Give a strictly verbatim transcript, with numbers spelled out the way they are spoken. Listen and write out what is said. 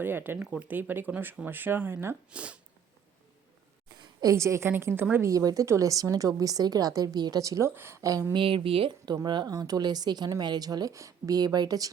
Attend করতেই পারি, কোনো সমস্যা হয় না। এই যে এখানে কিন্তু আমরা বিয়ে বাড়িতে চলে এসেছি, মানে চব্বিশ তারিখ রাতের বিয়েটা ছিল, মেয়ের বিয়ে। তো আমরা চলে এসেছি এখানে ম্যারেজ হলে। বিয়ে বাড়িটা ছিল।